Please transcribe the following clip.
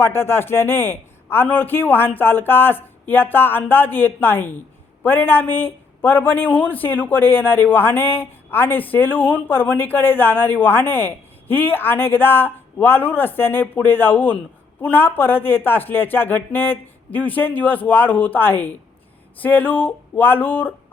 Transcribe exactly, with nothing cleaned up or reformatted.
वाटत असल्याने अनोळखी वाहन चालकास याचा अंदाज येत नाही. परिणामी परभणीहून सेलूकडे येणारी वाहने आणि सेलूहून परभणीकडे जाणारी वाहने ही अनेकदा वालूर रस्त्याने पुढे जाऊन पुन्हा परत येत असल्याच्या घटनेत दिवसेंदिवस वाढ होत आहे. सेलू, वालूर.